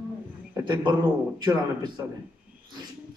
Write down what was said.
Это Барнаул, вчера написали.